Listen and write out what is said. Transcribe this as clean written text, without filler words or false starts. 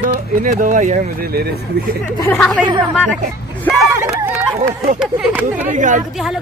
तो इन्हें दो भाई है मुझे ले रहे। दूसरी गाड़ी।